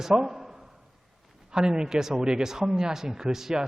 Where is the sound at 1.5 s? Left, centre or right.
Centre.